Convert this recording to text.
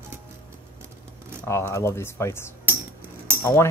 Oh, I love these fights. On one